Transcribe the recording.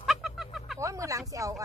โอ้ย มื้อหลังสิเอา